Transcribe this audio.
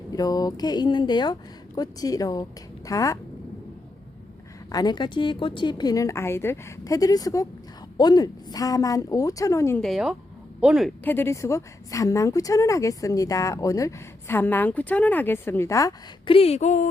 이렇게 있는데요. 꽃이 이렇게 다 안에까지 꽃이 피는 아이들 테두리 수국 오늘 45,000원인데요. 오늘 테두리 수국 39,000원 하겠습니다. 오늘 39,000원 하겠습니다. 그리고